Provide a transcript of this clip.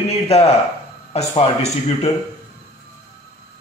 We need the asphalt distributor.